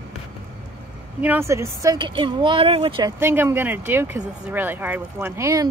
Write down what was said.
You can also just soak it in water, which I think I'm gonna do because this is really hard with one hand.